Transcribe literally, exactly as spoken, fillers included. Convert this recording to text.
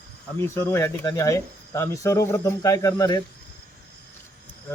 आम्ही सर्व या ठिकाणी आहे. तर आम्ही सर्वप्रथम काय करणार आहेत?